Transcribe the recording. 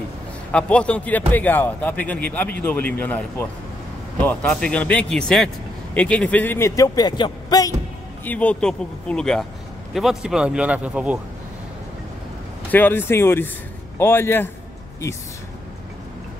A porta não queria pegar, ó. Tava pegando aqui. Abre de novo ali, milionário, a porta. Ó, tava pegando bem aqui, certo? E o que ele fez? Ele meteu o pé aqui, ó. Pem! E voltou pro lugar. Levanta aqui pra nós, milionário, por favor. Senhoras e senhores, olha isso.